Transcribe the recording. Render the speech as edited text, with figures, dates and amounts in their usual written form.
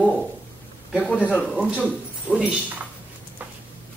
백호대선 엄청 어디.